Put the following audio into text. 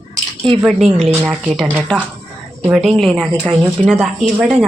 ഇവിടെയും ക്ലീൻ ആക്കിയിട്ടുണ്ട് കേട്ടോ. ഇവിടെയും ക്ലീൻ ആക്കി കഴിഞ്ഞു. പിന്നെ ദാ ഇവിടെ.